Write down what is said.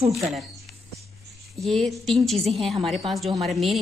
Food colour. ये तीन चीज़ें हैं हमारे पास जो हमारे मेन।